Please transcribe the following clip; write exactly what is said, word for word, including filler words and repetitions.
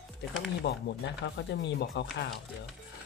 แต่ก็มีบอกหมดนะเขาก็จะมีบอกคร่าวๆเดี๋ยว